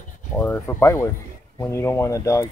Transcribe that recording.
Or for bite work, when you don't want a dog